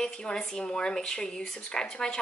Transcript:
If you want to see more, make sure you subscribe to my channel.